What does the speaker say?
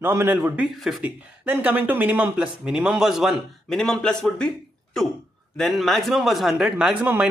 Nominal would be 50. Then coming to minimum plus, minimum was 1, minimum plus would be 2. Then maximum was 100, maximum minus.